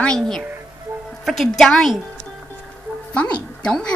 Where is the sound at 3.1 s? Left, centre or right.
Centre.